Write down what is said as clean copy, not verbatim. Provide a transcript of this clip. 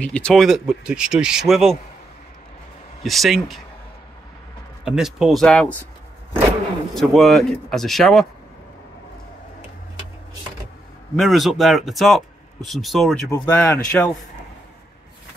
Your toilet, which does swivel, your sink, and this pulls out to work as a shower. Mirrors up there at the top with some storage above there and a shelf.